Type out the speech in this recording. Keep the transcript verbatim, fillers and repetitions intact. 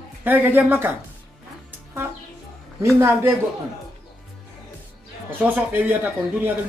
Heege jemma kam ha min naalde goɗɗum ko sosoɓe wiyata kon duniya.